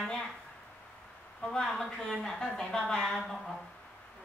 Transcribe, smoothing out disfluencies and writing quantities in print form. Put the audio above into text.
เนี่ย เพราะว่าเมื่อคืนน่ะท่านสายบาบาบอก